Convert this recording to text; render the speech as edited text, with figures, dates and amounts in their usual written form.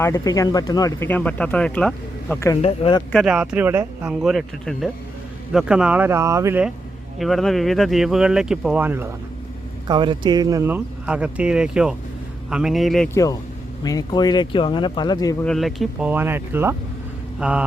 അടുപ്പിക്കാൻ പറ്റുന്നു, അടുപ്പിക്കാൻ പറ്റാത്തതായിട്ടുള്ള ഒക്കെ ഉണ്ട്. ഇതൊക്കെ രാത്രി ഇവിടെ നങ്കൂരിട്ടിട്ടുണ്ട്. ഇതൊക്കെ നാളെ രാവിലെ ഇവിടുന്ന് വിവിധ ദ്വീപുകളിലേക്ക് പോകാനുള്ളതാണ്. കവരത്തിയിൽ നിന്നും അഗത്തിയിലേക്കോ അമിനിയിലേക്കോ മിനിക്കോയിലേക്കോ അങ്ങനെ പല ദ്വീപുകളിലേക്ക് പോകാനായിട്ടുള്ള.